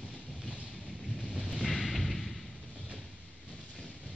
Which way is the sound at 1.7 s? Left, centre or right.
Centre.